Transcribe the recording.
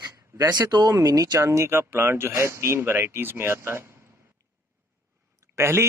वैसे तो मिनी चांदनी का प्लांट जो है तीन वैरायटीज़ में आता है। पहली